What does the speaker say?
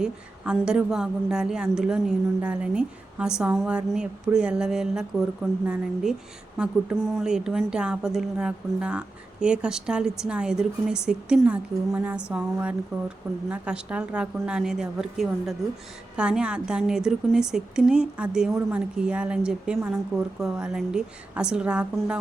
అందరూ బాగుండాలి, అందులో నేనుండాలని ఆ స్వామివారిని ఎప్పుడు ఎల్లవేళలా కోరుకుంటున్నానండి. మా కుటుంబంలో ఎటువంటి ఆపదలు రాకుండా, ఏ కష్టాలు ఇచ్చినా ఎదుర్కొనే శక్తిని నాకు ఇవ్వమని ఆ స్వామివారిని కోరుకుంటున్నా. కష్టాలు రాకుండా అనేది ఎవరికీ ఉండదు, కానీ దాన్ని ఎదుర్కొనే శక్తిని ఆ దేవుడు మనకి ఇవ్వాలని చెప్పి మనం కోరుకోవాలండి. అసలు రాకుండా.